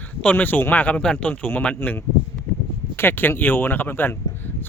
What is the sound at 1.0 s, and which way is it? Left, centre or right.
Speech, centre.